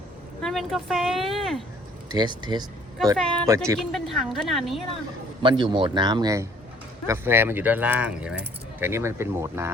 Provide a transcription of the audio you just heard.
มันเป็นกาแฟ Test test เปิด กาแฟ เปิดจิบ จะกินเป็นถังขนาดนี้ล่ะ มันอยู่โหมดน้ำไง กาแฟมันอยู่ด้านล่างใช่ไหมแต่นี่มันเป็นโหมดน้ำ